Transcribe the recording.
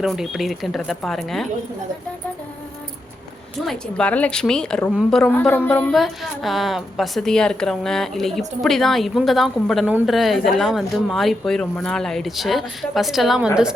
எப்படி இருக்குன்றதை பாருங்கள். வரலட்சுமி ரொம்ப ரொம்ப ரொம்ப ரொம்ப வசதியாக இருக்கிறவங்க, இல்லை இப்படி தான் இவங்க தான் கும்பிடணுன்ற இதெல்லாம் வந்து மாறி போய் ரொம்ப நாள் ஆயிடுச்சு. ஃபஸ்ட்டெல்லாம் வந்து.